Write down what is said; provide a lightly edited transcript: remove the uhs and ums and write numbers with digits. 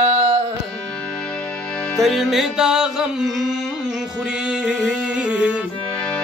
تل مې دا غم خوري.